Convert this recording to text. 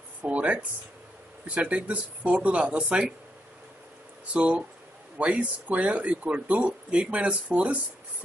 4x. We shall take this 4 to the other side. So y square equal to 8 minus 4 is